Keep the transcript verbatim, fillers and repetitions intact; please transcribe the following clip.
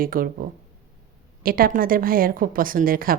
করব। এটা আপনাদের ভাইয়ার খুব পছন্দের খাবার।